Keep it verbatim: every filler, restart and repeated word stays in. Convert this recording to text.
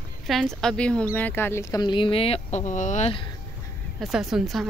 Friends अभी हूँ मैं काली कमली में और ऐसा सुनसान।